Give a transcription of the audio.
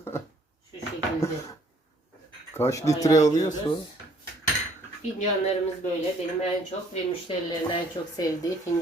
Şu şekilde Kaç litre alıyorsa? Ayarlıyoruz. Fincanlarımız böyle. Benim en çok ve müşterilerin en çok sevdiği fincan.